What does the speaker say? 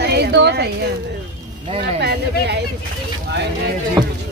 नहीं, दो सही है। नहीं, पहले भी आए थे।